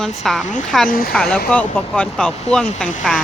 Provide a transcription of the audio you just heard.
วน3คันค่ะ แล้วก็อุปกรณ์ต่อพ่วงต่างๆ